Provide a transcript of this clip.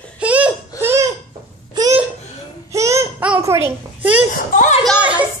I'm recording. Oh my god.